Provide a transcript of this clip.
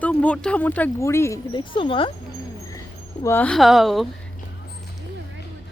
তো মোটা মোটা গুড়ি দেখছো মা? ওয়াও।